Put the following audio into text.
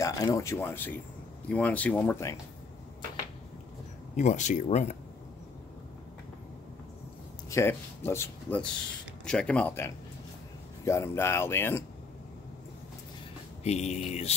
I know what you want to see. You want to see one more thing. You want to see it run it. Okay, let's check him out then. Got him dialed in. He's